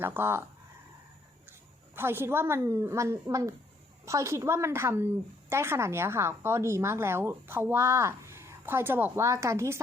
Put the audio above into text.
แล้วก็ พลอยคิดว่ามันทำได้ขนาดเนี้ยค่ะ ก็ดีมากแล้ว เพราะว่าพลอยจะบอกว่าการที่